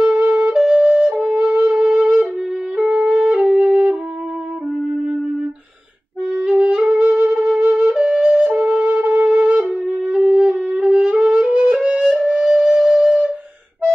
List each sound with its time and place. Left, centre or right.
0.0 s flute: right
2.9 s music: right
3.4 s flute: centre
6.3 s music: centre
7.8 s flute: right
10.0 s wind instrument: right
11.1 s music: right
12.8 s flute: centre